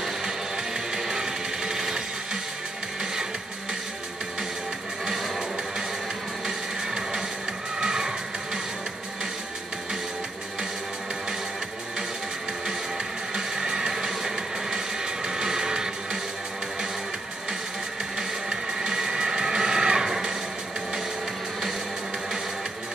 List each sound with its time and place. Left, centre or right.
0.9 s a sound: centre
5.0 s music: centre
6.4 s music: centre
12.6 s music: centre
18.1 s music: centre